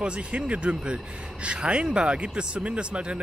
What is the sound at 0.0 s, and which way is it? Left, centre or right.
Speech, right.